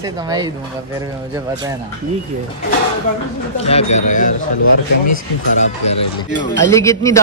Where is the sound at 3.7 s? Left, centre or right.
Centre.